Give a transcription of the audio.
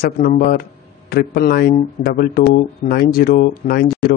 Number 999229090।